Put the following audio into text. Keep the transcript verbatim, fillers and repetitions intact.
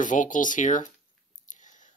Vocals here.